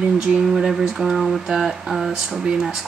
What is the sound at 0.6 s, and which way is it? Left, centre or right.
Speech, centre.